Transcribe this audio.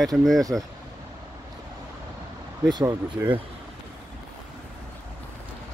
To Merthyr. This wasn't here.